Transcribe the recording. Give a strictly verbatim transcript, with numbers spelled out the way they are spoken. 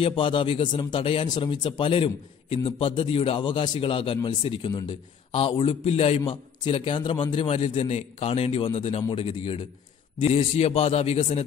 ദേശീയപാത വികസനം തടയാൻ ശ്രമിച്ച പലരും ഇന്ന് പദ്ധതിയുടെ അവകാശികളാകാൻ മത്സരിക്കുന്നുണ്ട്. ആ ഉളുപ്പില്ലായ്മ ചില കേന്ദ്രമന്ത്രിമാരിൽ തന്നെ കാണേണ്ടി വന്നത് നമ്മുടെ ഗതികേട്. ദേശീയപാത വികസന.